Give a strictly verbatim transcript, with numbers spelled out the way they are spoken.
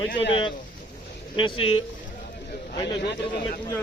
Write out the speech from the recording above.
પંચોતેર, એસી, એટલે જોતરું તમને.